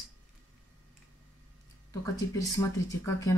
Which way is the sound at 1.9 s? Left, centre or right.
Centre.